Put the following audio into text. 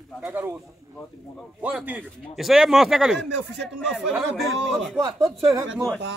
Garoto. Bora, Tiga. Isso aí é manso, né, Galego? É, meu filho, você tomou foi uma boa. Todos quatro, todos seus mansos.